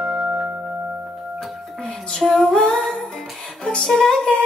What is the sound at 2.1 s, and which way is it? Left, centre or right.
Music, centre.